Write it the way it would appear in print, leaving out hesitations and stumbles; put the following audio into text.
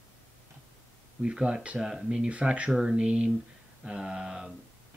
We've got manufacturer name,